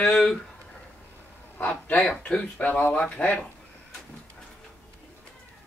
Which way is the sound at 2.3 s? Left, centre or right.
Left.